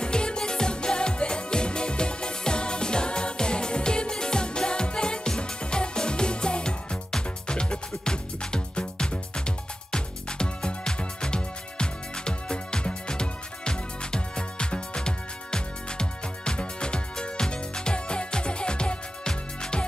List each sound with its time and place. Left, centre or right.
0.0 s music: left